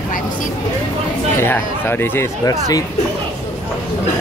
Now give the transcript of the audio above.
Crime scene. Yeah, so this is Bourke Street.